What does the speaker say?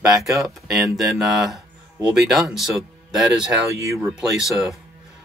Back up, and then we'll be done. So that is how you replace a